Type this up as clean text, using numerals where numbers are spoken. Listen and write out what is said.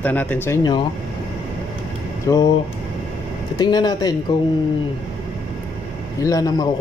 Natin sa inyo. So, titingnan natin kung ilan ang makukuha.